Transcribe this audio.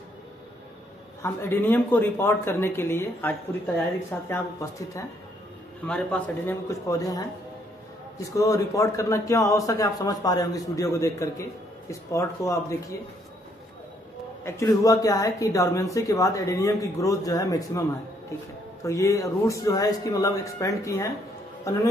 हम एडेनियम को रिपोर्ट करने के लिए आज पूरी तैयारी के साथ यहाँ उपस्थित हैं। हमारे पास एडेनियम के कुछ पौधे हैं जिसको रिपोर्ट करना क्यों आवश्यक है आप समझ पा रहे होंगे इस वीडियो को देख करके। इस पॉट को आप देखिए, एक्चुअली हुआ क्या है कि डॉर्मेंसी के बाद एडेनियम की ग्रोथ जो है मैक्सिमम है, ठीक है। तो ये रूट्स जो है इसकी मतलब एक्सपेंड की हैं और।